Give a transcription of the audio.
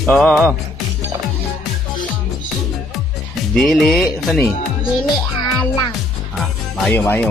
Oo. Dili, sani? Dili alang. Ah, mayo, mayo.